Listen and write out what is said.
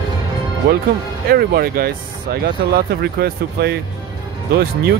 Welcome everybody, guys. I got a lot of requests to play those new